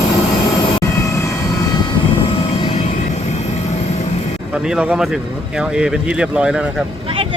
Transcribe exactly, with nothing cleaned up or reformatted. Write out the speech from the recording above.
ตอนนี้เราก็มาถึง แอล เอ เป็นที่เรียบร้อยแล้วนะครับ